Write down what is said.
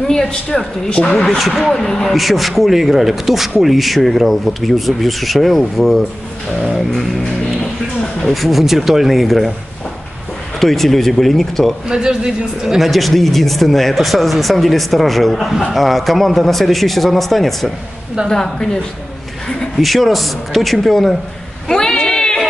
Нет, четвертый. Еще в школе. Еще в школе играли. Кто в школе еще играл вот в ЮСШЛ, в интеллектуальные игры? Кто эти люди были? Никто. Надежда единственная. Надежда единственная. Это на самом деле старожил. А команда на следующий сезон останется? Да, конечно. Еще раз, кто чемпионы? Мы!